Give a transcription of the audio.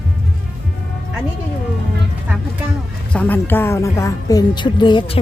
อันนี้จะอยู่3,900ค่ะ 3,900นะคะ เป็นชุดเดรสใช่